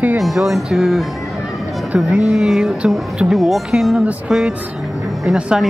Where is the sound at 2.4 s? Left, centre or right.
Centre.